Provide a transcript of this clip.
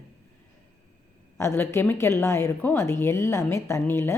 அதில் கெமிக்கல்லாம் இருக்கும், அது எல்லாமே தண்ணியில்.